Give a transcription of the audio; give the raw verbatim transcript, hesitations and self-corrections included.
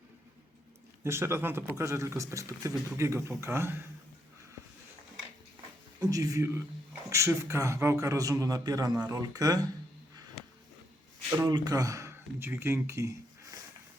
Jeszcze raz Wam to pokażę tylko z perspektywy drugiego tłoka. Dźwi- Krzywka wałka rozrządu napiera na rolkę. Rolka dźwigienki.